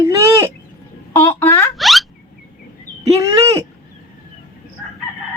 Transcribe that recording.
Dili. Oo, ha? Dili.